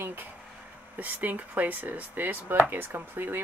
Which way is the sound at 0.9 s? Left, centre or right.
Right.